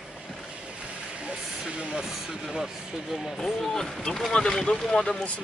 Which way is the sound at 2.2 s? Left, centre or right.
Centre.